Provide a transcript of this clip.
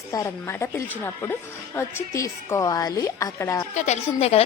పిలుస్తారనమాట. పిలిచినప్పుడు వచ్చి తీసుకోవాలి. అక్కడ తెలిసిందే కదా.